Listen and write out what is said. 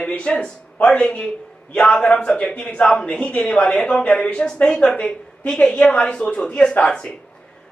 Derivations पढ़ लेंगे, या अगर हम सब्जेक्टिव एग्जाम नहीं देने वाले हैं तो हम डेरिवेशंस नहीं करते, ठीक है। ये हमारी सोच होती है स्टार्ट से।